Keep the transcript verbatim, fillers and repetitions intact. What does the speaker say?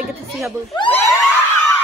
I get to see her boo.